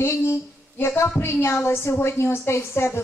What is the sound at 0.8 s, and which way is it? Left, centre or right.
A woman's voice, left.